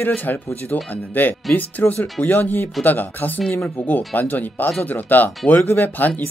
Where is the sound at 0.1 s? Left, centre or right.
Left.